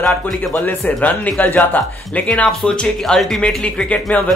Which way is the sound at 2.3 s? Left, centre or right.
Centre.